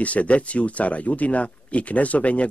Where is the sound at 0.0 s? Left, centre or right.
Left.